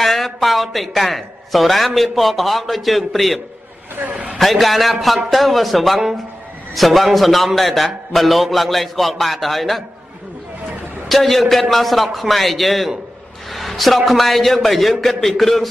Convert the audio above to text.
បោតិកា សូរ៉ាមានពណ៌ក្រហមដូចជើងព្រាប ហើយកាលណាផឹកទៅវាស្វឹងស្វឹងសំណំដែរតា បើលោកឡើងលែងស្គាល់បាតទៅហើយណា។ ចុះយើងគិតមកស្រុកខ្មែរយើង ស្រុកខ្មែរយើង បើយើងគិតពីគ្រឿង